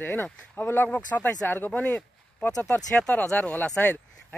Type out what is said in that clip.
होइन। अब लगभग 27,000को पनि 75-76 हजार होला सायद।